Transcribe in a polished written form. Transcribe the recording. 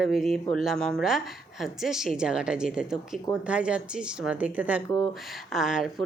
বেরিয়ে পড়লাম আমরা হচ্ছে সেই জায়গাটা যেতে। তো কি কোথায় যাচ্ছিস তোমরা দেখতে থাকো। আর।